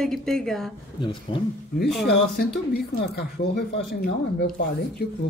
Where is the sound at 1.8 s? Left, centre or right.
Centre.